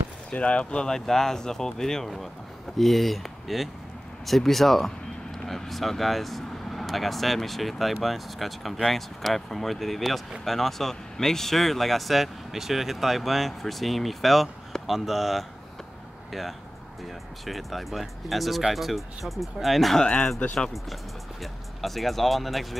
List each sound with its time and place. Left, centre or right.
0.3 s speech: left; by 20.0 s centre
20.0 s speech: centre
20.7 s speech: centre